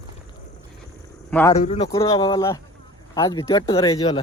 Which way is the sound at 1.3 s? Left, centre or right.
Centre.